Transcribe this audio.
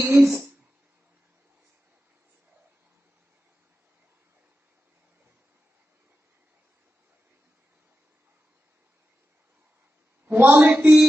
Is quality.